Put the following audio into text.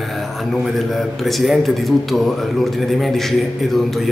A nome del Presidente di tutto l'Ordine dei Medici ed Odontoiatri.